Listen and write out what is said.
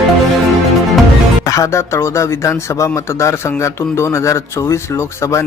शहादा तळोदा विधानसभा मतदारसंघातून 2024 लोकसभा.